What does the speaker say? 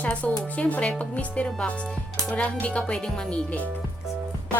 So, syempre, pag mystery box, wala, hindi ka pwedeng mamili.